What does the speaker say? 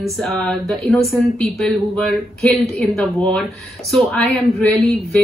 The innocent people who were killed in the war. So I am really very